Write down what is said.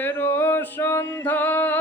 সন্ধ্যা।